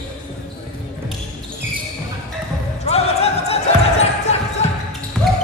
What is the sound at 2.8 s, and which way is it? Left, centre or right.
Basketball bounce, left.